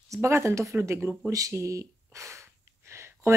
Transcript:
Sunt băgată în tot felul de grupuri și.